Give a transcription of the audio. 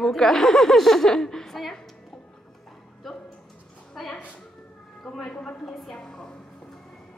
Buka. Sonia? Tu? Sonia? Tylko moja głowa to nie jest jabłko.